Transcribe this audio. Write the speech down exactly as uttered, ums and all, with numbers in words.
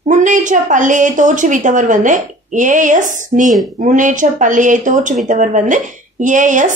முன்னேற்ற பள்ளியை தோற்றுவித்தவர் வந்து as Neil. முன்னேற்ற பள்ளியை தோற்றுவித்தவர் வந்து ஏஎஸ்.